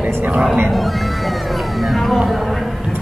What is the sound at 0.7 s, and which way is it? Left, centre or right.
Speech, centre.